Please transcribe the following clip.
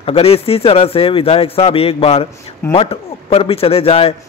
अगर इसी तरह से विधायक साहब एक बार मठ पर भी चले जाए।